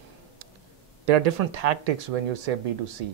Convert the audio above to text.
There are different tactics when you say B2C.